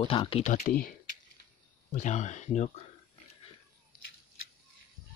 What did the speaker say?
Thả kỹ thuật tí. Ôi trời, nước.